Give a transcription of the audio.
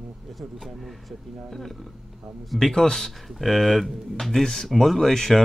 Because this modulation